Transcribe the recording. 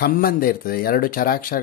ಸಂಬಂಧ ಇರ್ತದೆ. ಎರಡು ಚರಾಕ್ಷರ.